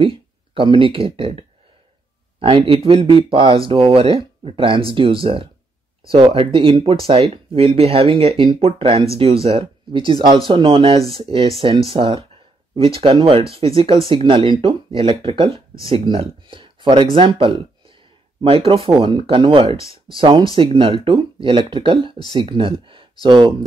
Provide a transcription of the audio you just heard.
Be communicated, and it will be passed over a transducer. So at the input side, we will be having an input transducer, which is also known as a sensor, which converts physical signal into electrical signal. For example, microphone converts sound signal to electrical signal. So